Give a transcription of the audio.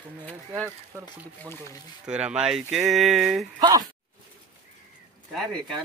Sir Kuldeep बंद कर। तोरा माई के। का रे का?